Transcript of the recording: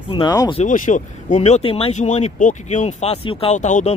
Não, você, oxe, o meu tem mais de um ano e pouco que eu não faço e o carro tá rodando.